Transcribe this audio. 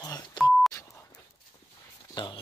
What the fuck? No.